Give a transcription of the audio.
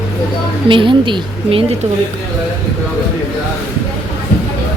ಮೆಹಂದಿ ಮೆಹಂದಿ ತಗೋಬೇಕು.